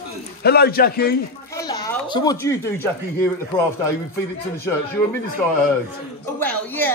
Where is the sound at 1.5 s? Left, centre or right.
Centre.